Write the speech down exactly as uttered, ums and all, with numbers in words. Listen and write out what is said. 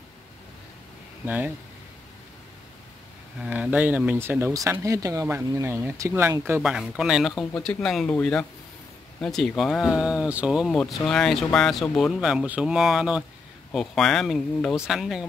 Đấy. À, đây là mình sẽ đấu sẵn hết cho các bạn như này nhé. Chức năng cơ bản con này nó không có chức năng lùi đâu, nó chỉ có số một, số hai, số ba, số bốn và một số mo thôi. Ổ khóa mình cũng đấu sẵn cho các